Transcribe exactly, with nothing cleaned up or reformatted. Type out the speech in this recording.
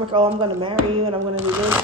Like, oh, I'm gonna marry you and I'm gonna do this.